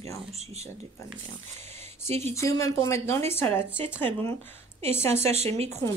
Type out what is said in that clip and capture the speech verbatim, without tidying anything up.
Bien aussi, ça dépanne bien. C'est vite fait, ou même pour mettre dans les salades, c'est très bon. Et c'est un sachet micro-ondes.